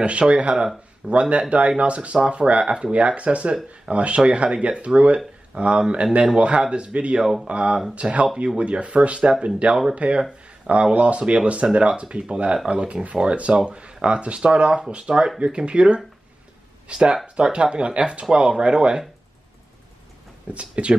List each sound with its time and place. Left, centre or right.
0.0 s speech: right
2.6 s speech: right
2.9 s speech: right
20.5 s speech: right